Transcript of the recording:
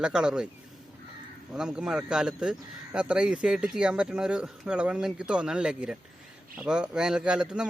കളറുമായി. അപ്പോൾ നമുക്ക് മഴക്കാലത്ത് അത്ര ഈസി ആയിട്ട് ചെയ്യാൻ പറ്റുന്ന ഒരു വിളവാണെന്ന് എനിക്ക് തോന്നണില്ല കിരൺ. അപ്പോൾ വേനൽക്കാലത്ത്.